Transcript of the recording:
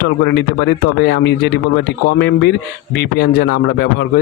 করে নিতে পারি। তবে আমি যেটি বলবো, এটি কম এমবির ভিপিএন যেন আমরা ব্যবহার করি।